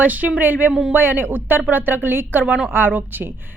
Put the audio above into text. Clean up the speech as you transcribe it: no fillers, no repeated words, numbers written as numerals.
પશ્ચિમ રેલવે મુંબઈ અને ઉત્તર પત્રક લીક કરવાનો આરોપ છે.